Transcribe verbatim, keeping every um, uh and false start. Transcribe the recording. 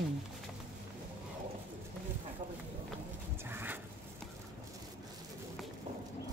จ้า